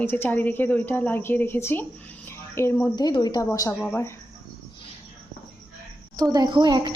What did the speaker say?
এই যে চারিদিকে দইটা লাগিয়ে রেখেছি, এর মধ্যে দইটা বসাবো আবার। তো দেখো একটা।